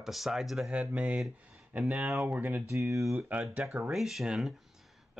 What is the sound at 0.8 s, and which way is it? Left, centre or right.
Speech, centre.